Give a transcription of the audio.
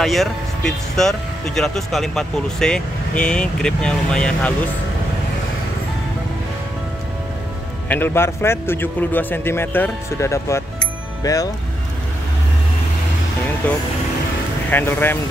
Tire Speedster 700x40C. Ini gripnya lumayan halus. Handlebar flat 72 cm, sudah dapat bel. Ini untuk handle rem